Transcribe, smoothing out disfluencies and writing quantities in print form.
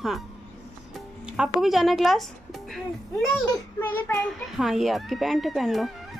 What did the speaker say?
हाँ, आपको भी जाना है क्लास? नहीं, मेरी पैंट। हाँ, ये आपकी पैंट है, पहन लो।